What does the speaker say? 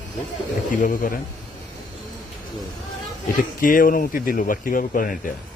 এটা কিভাবে করেন? এটা কে অনুমতি দিল বা কিভাবে করেন এটা?